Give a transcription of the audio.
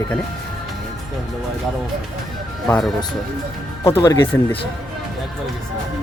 এখানে? তো হলো ভাই 12 বছর। 12 বছর। কতবার গেছেন দেশে? একবার গেছি।